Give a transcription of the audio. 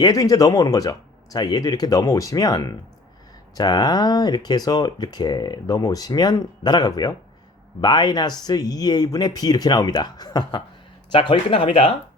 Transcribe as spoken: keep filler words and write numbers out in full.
얘도 이제 넘어오는 거죠. 자, 얘도 이렇게 넘어오시면, 자, 이렇게 해서 이렇게 넘어오시면 날아가고요. 마이너스 이에이분의 b 이렇게 나옵니다. 자, 거의 끝나갑니다.